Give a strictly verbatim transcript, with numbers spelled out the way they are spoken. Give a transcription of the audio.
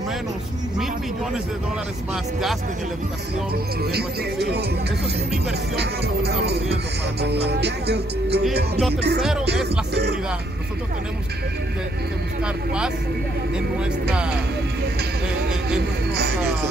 Menos mil millones de dólares más gasten en la educación de nuestros hijos. Eso es una inversión que nosotros estamos haciendo para nuestra gente. Y lo tercero es la seguridad. Nosotros tenemos que, que buscar paz en nuestra, eh, en nuestros uh,